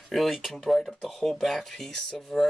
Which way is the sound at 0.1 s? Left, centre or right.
Centre.